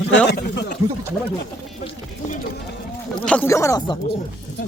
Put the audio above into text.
왜요? 조석비 정말 좋아. 다 구경하러 왔어.